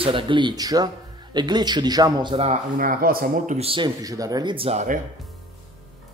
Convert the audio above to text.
Sarà Glitch, e Glitch, diciamo, sarà una cosa molto più semplice da realizzare.